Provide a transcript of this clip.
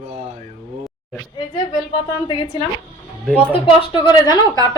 এই যে বেলপাতা আনতে গেছিলাম, কত কষ্ট করে জানো, কাটা।